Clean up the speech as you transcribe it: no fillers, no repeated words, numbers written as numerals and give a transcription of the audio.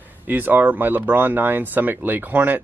These are my LeBron 9 Summit Lake Hornet.